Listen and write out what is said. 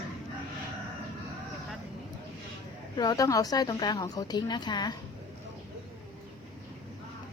เราต้องเอาไส้ตรงกลางของเขาทิ้งนะคะ